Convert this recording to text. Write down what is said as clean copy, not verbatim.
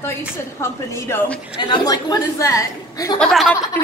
I thought you said humpanito, and I'm like, what is that? What the hump?